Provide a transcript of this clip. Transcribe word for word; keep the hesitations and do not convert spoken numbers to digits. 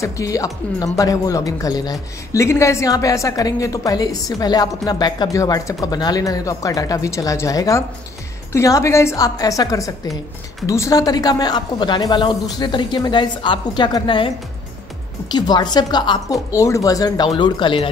की आप नंबर है वो लॉगिन कर लेना है। लेकिन गाइस यहाँ पे ऐसा करेंगे तो पहले इससे पहले आप अपना बैकअप जो है व्हाट्सएप का बना लेना, नहीं तो आपका डाटा भी चला जाएगा। तो यहाँ पे गाइस आप ऐसा कर सकते हैं। दूसरा तरीका मैं आपको बताने वाला हूँ। दूसरे तरीके में गाइस आपको क्या करना है कि व्हाट्सएप का आपको old version download कर लेना है।